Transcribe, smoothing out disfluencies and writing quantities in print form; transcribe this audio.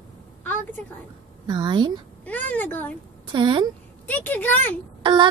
Octagon. 9. Nonagon. 10. Decagon. 11.